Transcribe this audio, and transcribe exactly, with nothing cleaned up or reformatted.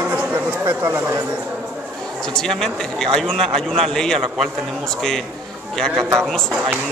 Este respeto a la legalidad. Sencillamente, hay una, hay una ley a la cual tenemos que, que acatarnos, hay un